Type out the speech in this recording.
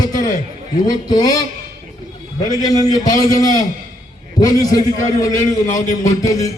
ಬರ್ತಾರೆ. ಇವತ್ತು ಬೆಳಗ್ಗೆ ನನಗೆ ಬಹಳ ಜನ ಪೊಲೀಸ್ ಅಧಿಕಾರಿಗಳು ಹೇಳಿದ್ರು, ನಾವು ನಿಮ್ಮ ಹೊಟ್ಟೆಲಿ.